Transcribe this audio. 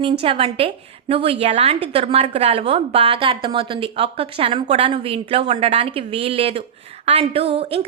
ప్రయత్నించావంటే నువ్వు ఎలాంటి దుర్మార్గురాలువో బాగా అర్థమవుతుంది. ఒక్క క్షణం కూడా నువ్వు ఇంట్లో ఉండడానికి వీల్లేదు అంటూ ఇంకా.